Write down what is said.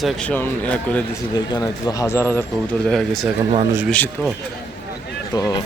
Section ইয়া করে দিছে, এখানে তো হাজার হাজার কবুতর দেখা গেছে, এখন মানুষ বেশি তো। তো।